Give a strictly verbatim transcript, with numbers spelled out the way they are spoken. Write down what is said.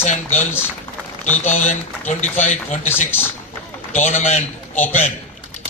And girls two thousand twenty five twenty six tournament open.